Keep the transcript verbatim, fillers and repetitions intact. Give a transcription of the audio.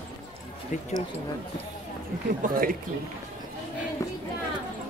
Picture sa lahat.